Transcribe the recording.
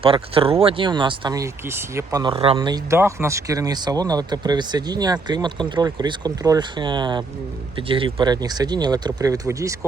Парктроні, у нас там якийсь є панорамний дах, у нас шкіряний салон, електропривід сидіння, клімат-контроль, круїз-контроль, підігрів передніх сидінь, електропривід водійського.